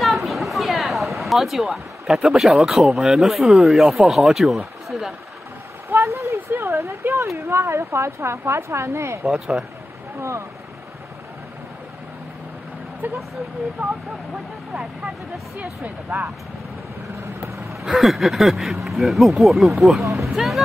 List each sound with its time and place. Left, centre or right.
0.0 s a sound: centre
2.0 s speech: centre
5.9 s a sound: right
7.3 s a woman's voice: right
9.2 s speech: centre
13.0 s speech: right
13.7 s speech: centre
17.4 s vehicle: right
17.8 s speech: centre